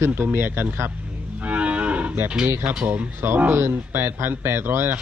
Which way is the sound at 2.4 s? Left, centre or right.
Right.